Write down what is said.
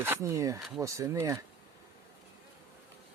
Весні, восени.